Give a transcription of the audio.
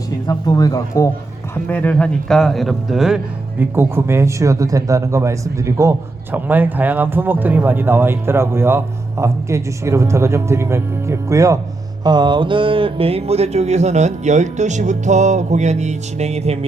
상품을 갖고 판매를 하니까 여러분들 믿고 구매해 주셔도 된다는 거 말씀드리고 정말 다양한 품목들이 많이 나와 있더라고요. 함께 해주시기를 부탁을 좀 드리겠고요. 오늘 메인 무대 쪽에서는 12시부터 공연이 진행이 됩니다.